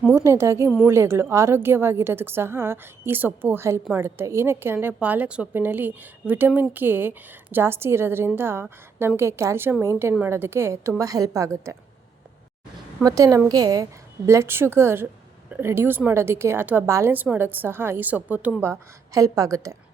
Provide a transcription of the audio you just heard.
ಮೂರನೇದಾಗಿ ಮೂಳೆಗಳು ಆರೋಗ್ಯವಾಗಿರೋದಕ್ಕೆ ಸಹ ಈ ಸೊಪ್ಪು ಹೆಲ್ಪ್ ಮಾಡುತ್ತೆ. ಏನಕ್ಕೆ ಅಂದರೆ ಪಾಲಕ್ ಸೊಪ್ಪಿನಲ್ಲಿ ವಿಟಮಿನ್ ಕೆ ಜಾಸ್ತಿ ಇರೋದ್ರಿಂದ ನಮಗೆ ಕ್ಯಾಲ್ಶಿಯಂ ಮೇಂಟೈನ್ ಮಾಡೋದಕ್ಕೆ ತುಂಬ ಹೆಲ್ಪ್ ಆಗುತ್ತೆ. ಮತ್ತು ನಮಗೆ blood sugar reduce ಮಾಡೋದಕ್ಕೆ ಅಥವಾ ಬ್ಯಾಲೆನ್ಸ್ ಮಾಡೋಕ್ಕೆ ಸಹ ಈ ಸೊಪ್ಪು ತುಂಬ ಹೆಲ್ಪ್ ಆಗುತ್ತೆ.